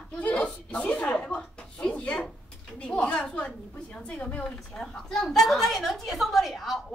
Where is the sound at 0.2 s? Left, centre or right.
Centre.